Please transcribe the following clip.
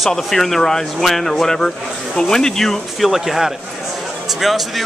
Saw the fear in their eyes when or whatever, but when did you feel like you had it? To be honest with you,